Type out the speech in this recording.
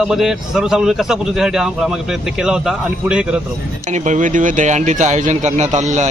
मध्ये सर्वसामान्य कसा पोहोचू त्यासाठी हा आम्ही प्रयत्न केला होता आणि पुढेही करत राहू. आणि भव्य दिव्य दहीहंडीचं आयोजन करण्यात आलेलं आहे.